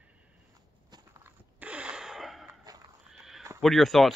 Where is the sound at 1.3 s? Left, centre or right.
Right; by 3.4 s centre.